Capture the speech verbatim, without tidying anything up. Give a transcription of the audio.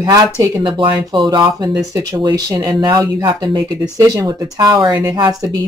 Have taken the blindfold off in this situation, and now you have to make a decision with the Tower, and it has to be